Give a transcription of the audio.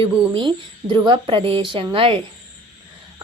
മരുഭൂമി, ധ്രുവപ്രദേശങ്ങൾ.